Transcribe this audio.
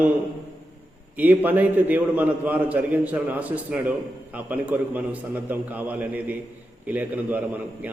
ఏ పని అయితే దేవుడు మన ద్వారా జరిగించాలని ఆశిస్తున్నాడో ఆ పని కొరకు మనం సన్నద్ధం కావాలి అనేది ఈ లేఖనం ద్వారా మనం.